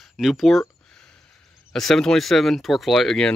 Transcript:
Newport, a 727 TorqueFlite again.